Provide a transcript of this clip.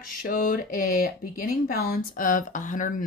Showed a beginning balance of 100.